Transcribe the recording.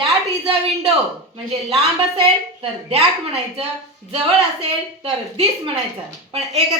That is a window म्हणजे लांब असेल तर दॅट म्हणायचं, जवळ असेल तर दिस म्हणायचं. पण एक.